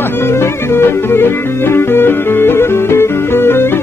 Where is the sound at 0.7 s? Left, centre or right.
Left.